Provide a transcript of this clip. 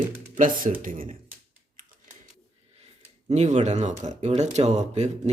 Plus കിട്ടും ഇങ്ങനെ. ഇനി ഇവിടെ നോക്കാം, ഇവിടെ ചുവപ്പ്.